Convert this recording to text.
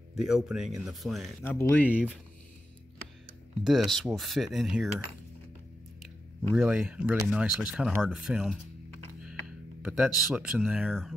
the opening in the flange. I believe this will fit in here really, really nicely. It's kind of hard to film, but that slips in there.